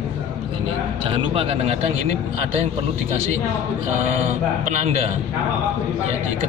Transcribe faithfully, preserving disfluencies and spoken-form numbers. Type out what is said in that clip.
Ini jangan lupa kadang-kadang ini ada yang perlu dikasih eh, penanda ya, diikat.